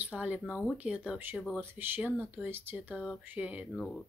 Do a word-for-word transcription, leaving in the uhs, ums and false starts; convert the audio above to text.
Писали в науке, это вообще было священно, то есть это вообще, ну,